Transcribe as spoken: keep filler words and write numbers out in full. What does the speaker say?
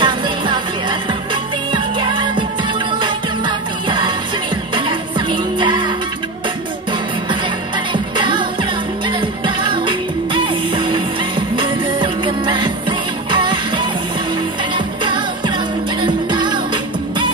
I'm the mafia. Mafia, yeah, we do it like a mafia. 숨이 다가 숨이 다. 어젯밤에도 you don't even know. 누구일까 마피아. 빨갛고 you don't even know.